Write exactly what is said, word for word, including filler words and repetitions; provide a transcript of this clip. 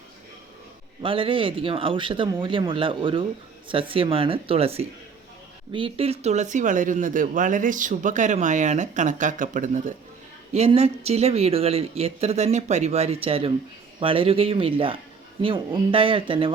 വളരെയധികം ഔഷധ മൂല്യമുള്ള ഒരു സസ്യമാണ് തുളസി. വീട്ടിൽ തുളസി വളരുന്നത് വളരെ ശുഭകരമായാണ് കണക്കാക്കപ്പെടുന്നത്. എന്നാൽ ചില വീടുകളിൽ എത്ര തന്നെ പരിപാലിച്ചാലും വളരുകയുമില്ല. ഇനി ഉണ്ടായാൽ തന്നെ.